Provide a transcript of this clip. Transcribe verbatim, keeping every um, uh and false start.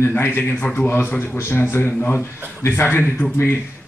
The night again for two hours for the question answer and all. The faculty took me.